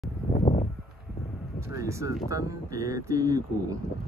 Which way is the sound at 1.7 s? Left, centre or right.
Centre.